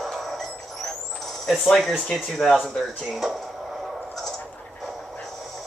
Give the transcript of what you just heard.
It's Lakers Kid 2013.